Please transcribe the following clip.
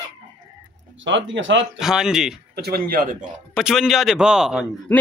ست دیاں ست؟ ہاں جی۔ 55 دے بھا۔ 55 دے بھا؟ ہاں جی۔